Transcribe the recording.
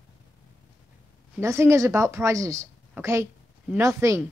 Nothing is about prizes, okay? Nothing.